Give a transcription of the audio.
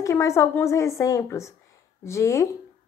Aqui mais alguns exemplos de